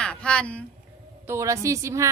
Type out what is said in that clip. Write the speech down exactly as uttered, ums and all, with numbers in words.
พัน ตัวละสี่สิบห้า